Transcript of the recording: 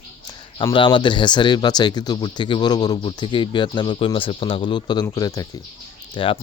আমরা আমাদের হ্যাচারির বাছাইকৃত বুট থেকে, বড় বড় বুট থেকে এই ভিয়েতনামের কই মাছের পোনাগুলো উৎপাদন করে থাকি। তাই।